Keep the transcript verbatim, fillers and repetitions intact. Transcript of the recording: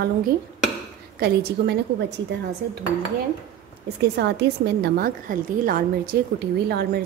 लूँगी। कलेजी को मैंने खूब अच्छी तरह से धो लिया है। इसके साथ ही इसमें नमक, हल्दी, लाल मिर्ची, कुटी हुई लाल मिर्च।